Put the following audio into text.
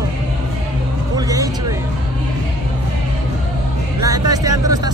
Full Gatorade. La neta, este antro está